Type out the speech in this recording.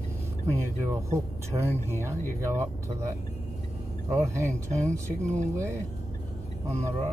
When you do a hook turn here, you go up to that right hand turn signal there on the road.